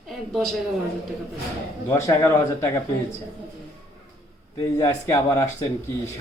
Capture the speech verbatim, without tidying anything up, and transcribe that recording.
দশ এগারো হাজার টাকা পাইছি। দশ এগারো হাজার টাকা পেয়েছেন। তো এই যে আজকে আবার আসছেন, কি?